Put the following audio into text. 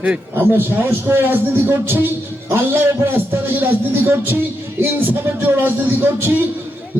আমরা সাহস করে রাজনীতি করছি, আল্লাহর উপর আস্থা রেখে রাজনীতি করছি, ইনসাফের জন্য রাজনীতি করছি।